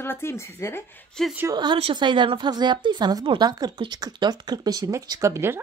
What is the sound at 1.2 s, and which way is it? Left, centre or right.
Speech, centre.